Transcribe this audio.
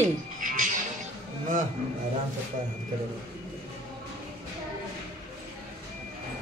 ना आराम से हाथ करेगा।